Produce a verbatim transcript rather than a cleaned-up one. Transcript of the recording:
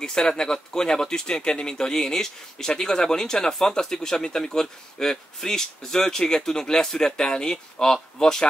Akik szeretnek a konyhába tüsténkedni, mint ahogy én is, és hát igazából nincs annál fantasztikusabb, mint amikor friss zöldséget tudunk leszüretelni a vasárnap.